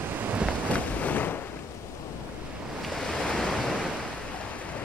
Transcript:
(no speech)